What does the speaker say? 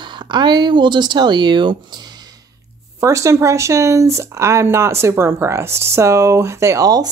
I will just tell you, first impressions, I'm not super impressed. So they all